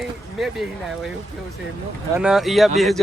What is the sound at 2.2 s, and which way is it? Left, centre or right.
Speech, centre.